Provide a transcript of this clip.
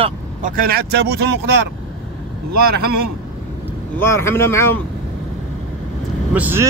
وكاين عاد تابوت المقدار، الله يرحمهم، الله يرحمنا معاهم. مسجد.